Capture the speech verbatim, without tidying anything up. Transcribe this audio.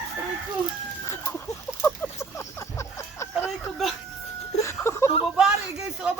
Aray ko. Aray ko, guys. Mababari, guys. Oh.